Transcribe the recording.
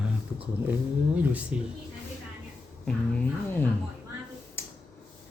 ทุกคนเอ้ยดูสิ